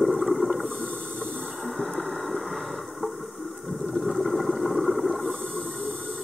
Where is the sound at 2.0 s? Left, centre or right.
Centre.